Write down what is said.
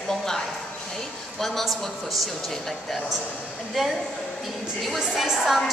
Long life. Okay, 1 month's work for Xiuzhe like that. And then you will see some.